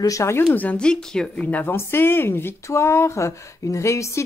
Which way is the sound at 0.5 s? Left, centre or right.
Left.